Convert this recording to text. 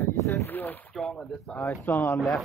You said you are strong on this side. I strong on left.